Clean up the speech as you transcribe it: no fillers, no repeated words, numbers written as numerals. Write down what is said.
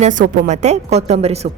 ಸೊಪ್ಪು ಮತ್ತು ಕೊತ್ತಂಬರಿ ಸೊಪ್ಪು.